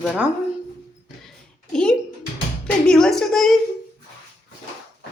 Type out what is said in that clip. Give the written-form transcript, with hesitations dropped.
Збирала і прибігла сюди.